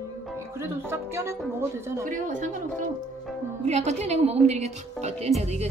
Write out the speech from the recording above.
그래도 싹 떼어내고 먹어도 되잖아. 그래요, 상관없어. 우리 아까 떼내고 먹으면 되니까 다 떼내도 이게.